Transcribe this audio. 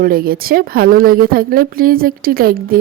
লেগেছে। ভালো লেগে থাকলে প্লিজ একটি লাইক দিয়ে।